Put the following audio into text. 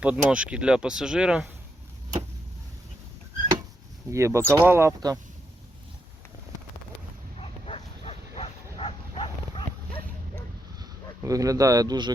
Подножки для пасажира. Є бокова лапка. Виглядає дуже